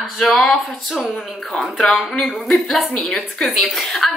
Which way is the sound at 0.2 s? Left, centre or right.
Centre.